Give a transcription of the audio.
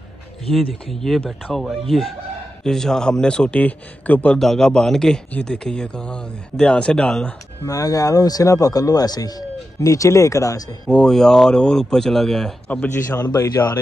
ये देखें, ये बैठा हुआ है। ये हमने सोटी के ऊपर धागा बांध के, ये देखें ये कहाँ आ गया। ध्यान से डालना, मैं कह रहा हूँ इसे ना पकड़ लो, ऐसे ही नीचे लेकर आ इसे। वो यार और ऊपर चला गया है। अब जीशान भाई जा रहे।